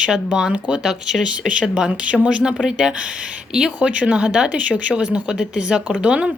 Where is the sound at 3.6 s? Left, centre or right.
Right.